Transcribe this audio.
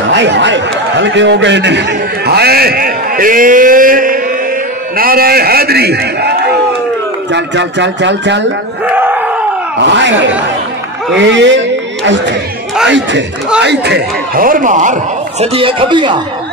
हाय हाय, हल्के हो गए ने। हाय ए नाराय हैदरी। चल चल चल चल चल। हाय ए ऐथे ऐथे ऐथे होर मार सजिया खबिया।